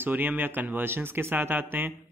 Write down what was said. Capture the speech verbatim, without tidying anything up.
या कन्वर्जन्स के साथ आते हैं।